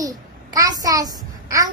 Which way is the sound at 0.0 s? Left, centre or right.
Centre.